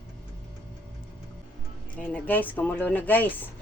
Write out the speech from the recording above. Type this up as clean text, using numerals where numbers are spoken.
Ayan na guys, kumulo na guys.